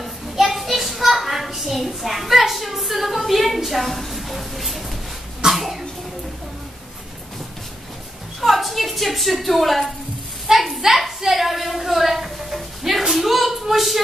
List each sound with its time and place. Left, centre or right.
0.0 s a sound: centre
5.5 s cough: centre
8.4 s a woman's voice: centre
10.5 s a woman's voice: centre
11.3 s a sound: centre
13.1 s a woman's voice: centre